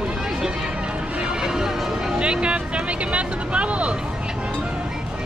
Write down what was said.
Jacob, don't make a mess of the bubbles.